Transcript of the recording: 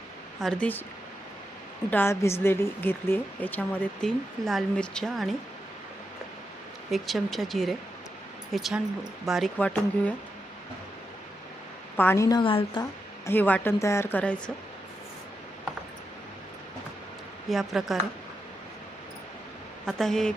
अर्धी डाळ भिजलेली घेतली आहे. याच्यामध्ये 3 लाल मिरच्या आणि 1 चमचा जिरे हे छान बारीक वाटून घेऊया. पाणी न घालता हे वाटण तयार करायचं या प्रकारे. आता हे.